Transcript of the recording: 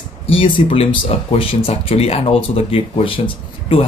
ESE prelims questions actually, and also the GATE questions to